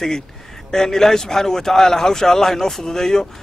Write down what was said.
Tegeyn. Ilaahay subxaanahu wa tacaala hawsha Allah inoo fududeeyo.